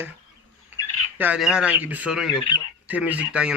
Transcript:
Yani herhangi bir sorun yok. Temizlikten yana.